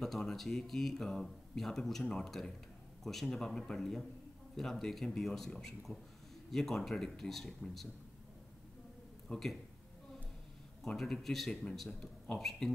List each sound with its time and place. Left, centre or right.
0.0 s a man's voice: centre
9.3 s speech: centre
10.8 s speech: centre